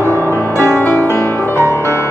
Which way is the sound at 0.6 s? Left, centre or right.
Left.